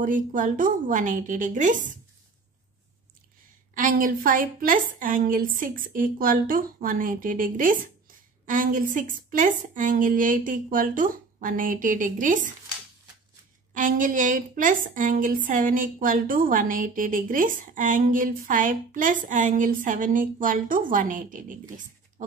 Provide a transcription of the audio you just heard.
Equal to 180 degrees. Angle 5 plus angle 6 equal to 180 degrees. Angle 6 plus angle 8 equal to 180 degrees. Angle 8 plus angle 7 equal to 180 degrees. Angle 5 plus angle 7 equal to 180 degrees.